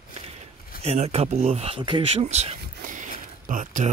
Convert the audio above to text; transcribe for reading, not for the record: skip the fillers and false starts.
in a couple of locations. But